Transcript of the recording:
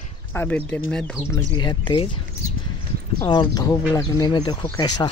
अभी दिन में धूप लगी है तेज, और धूप लगने में देखो कैसा।